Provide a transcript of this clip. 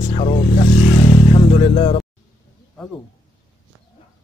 حرام، لا الحمد لله يا رب. الو.